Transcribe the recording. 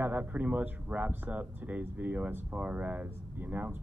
Yeah, that pretty much wraps up today's video as far as the announcement.